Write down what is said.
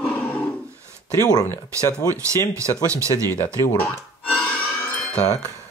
Три уровня. 57, 58, 59, да, три уровня. Так.